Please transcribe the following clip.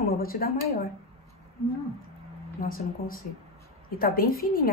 Uma, eu vou te dar maior. Não. Nossa, eu não consigo. E tá bem fininha.